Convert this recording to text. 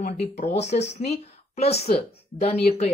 ప్రాసెస్ని ప్లస్ దాని యొక్క